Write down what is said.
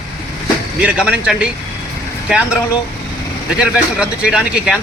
మీరు గమనించండి, కేంద్రంలో రిజర్వేషన్ రద్దు చేయడానికి కేంద్ర